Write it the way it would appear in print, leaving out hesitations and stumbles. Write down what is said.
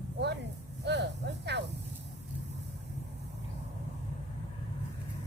โอนเออวันเสาร์